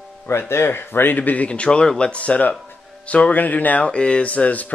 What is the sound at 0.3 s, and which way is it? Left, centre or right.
Speech, left.